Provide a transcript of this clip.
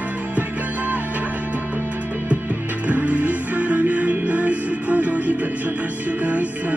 널 위해서라면 난 슬퍼도 기쁜 척할 수가 있어.